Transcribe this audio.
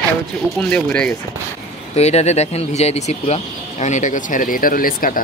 হচ্ছে উকুন দিয়ে ভরে গেছে। তো এটাতে দেখেন ভিজাই দিছি পুরা, এখন এটাকে ছেড়ে দিই। এটারও লেজ কাটা।